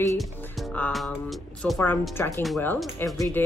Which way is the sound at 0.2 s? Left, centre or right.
Centre.